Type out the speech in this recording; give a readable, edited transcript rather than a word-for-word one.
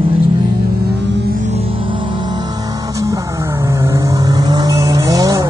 (no speech)